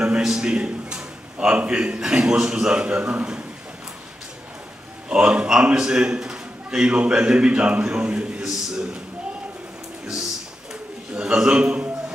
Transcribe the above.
मैं इसलिए आपके गोश गुजार कर रहा हूँ और आप में से कई लोग पहले भी जानते होंगे इस गज़ल को।